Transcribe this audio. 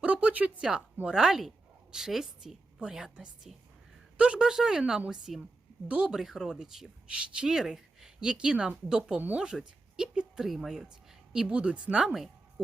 Про почуття моралі, честі, порядності. Тож бажаю нам усім добрих родичів, щирих, які нам допоможуть і підтримають, і будуть з нами.